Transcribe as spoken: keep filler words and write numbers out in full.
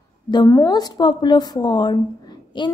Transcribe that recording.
The most popular form in